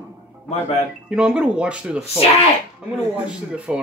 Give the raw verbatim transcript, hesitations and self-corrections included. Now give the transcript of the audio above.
My bad. You know, I'm gonna watch through the phone. Shit! I'm gonna watch through the phone.